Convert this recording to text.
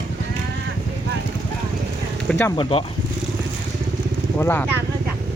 เป็นยำเพิ่นบ่ โอ้ ลาบ จานเลยจ้ะ